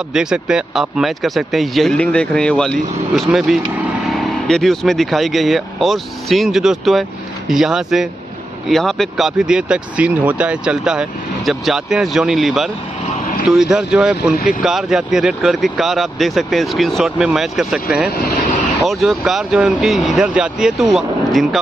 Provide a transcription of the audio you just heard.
आप देख सकते हैं, आप मैच कर सकते हैं। यही बिल्डिंग देख रहे हैं ये वाली, उसमें भी ये भी उसमें दिखाई गई है। और सीन जो दोस्तों है यहाँ से यहाँ पे काफ़ी देर तक सीन होता है, चलता है। जब जाते हैं जॉनी लीवर तो इधर जो है उनकी कार जाती है, रेड कलर की कार, आप देख सकते हैं, स्क्रीनशॉट में मैच कर सकते हैं। और जो कार जो है उनकी इधर जाती है तो जिनका।